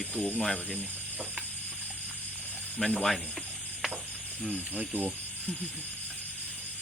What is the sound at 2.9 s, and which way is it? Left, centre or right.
Sizzle, centre.